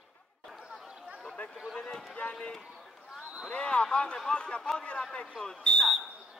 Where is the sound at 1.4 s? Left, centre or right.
Left.